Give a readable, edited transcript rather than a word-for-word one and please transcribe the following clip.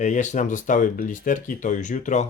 Jeszcze nam zostały blisterki, to już jutro.